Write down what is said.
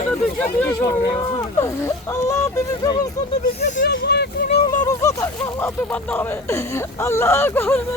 দেখে দিয়েছো আল্লাহ, তুমি কবরস্থানে দেখে দিয়েছো। কোনো রোজা থাকবো আল্লাহ তোমার নামে আল্লাহ। কবরস্থানে।